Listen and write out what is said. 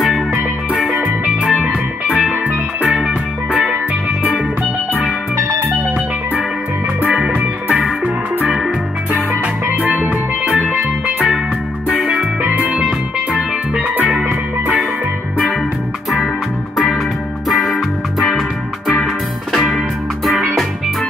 (no speech)